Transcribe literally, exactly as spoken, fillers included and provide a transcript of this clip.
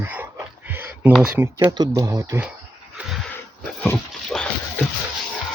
Ну, а сміття тут багато. Оп, так.